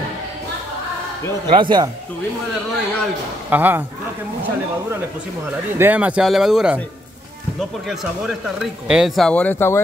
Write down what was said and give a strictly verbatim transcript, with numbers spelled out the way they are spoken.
Gracias. Tuvimos el error en algo. Ajá. Creo que mucha levadura le pusimos a la harina. Demasiada levadura. Sí. No, porque el sabor está rico. El sabor está bueno.